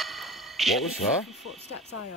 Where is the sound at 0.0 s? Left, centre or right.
Centre.